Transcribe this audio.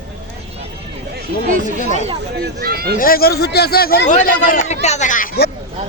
এই গরু ছুটতে আছে, গরু ছুটতে আছে।